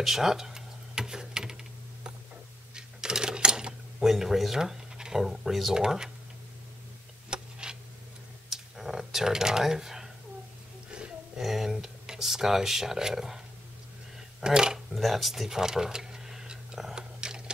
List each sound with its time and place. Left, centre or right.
0.0 s computer keyboard: centre
2.7 s sewing machine: centre
4.0 s speech: centre
5.8 s speech: centre
7.2 s a sound: centre
8.5 s a sound: centre
10.9 s a sound: centre
11.4 s speech: centre
14.4 s speech: centre
15.0 s tick-tock: centre